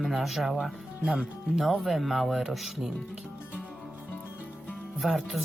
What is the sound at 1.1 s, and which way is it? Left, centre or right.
Speech, centre.